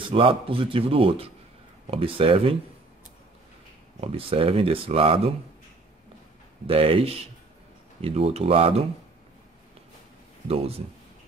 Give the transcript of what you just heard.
Lado, positivo do outro. Observem. Observem desse lado, 10 e do outro lado, 12.